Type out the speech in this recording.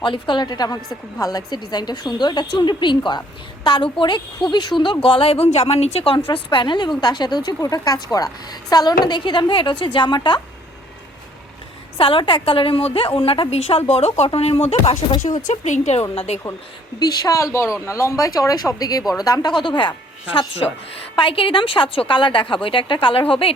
Olive কালারটা আমার কাছে খুব ভালো লাগছে, ডিজাইনটা সুন্দর। এটা চুনরি প্রিন্ট করা, তার উপরে খুবই সুন্দর গলা এবং জামার নিচে কন্ট্রাস্ট প্যানেল এবং তার সাথে হচ্ছে পুরোটা কাজ করা। সালোয়ারটা দেখিয়ে দেন ভাই, এটা হচ্ছে জামাটা, সালোয়ারটা এক কালারের মধ্যে, ওড়নাটা বিশাল বড় কটনের মধ্যে, পাশাপাশি হচ্ছে প্রিন্টের ওড়না। দেখুন বিশাল বড় ওড়না, লম্বায় চড়ায় সব দিকেই বড়। দামটা কত ভাইয়া? 700। পাইকারি দাম 700। কালার দেখাবো, এটা একটা কালার হবে।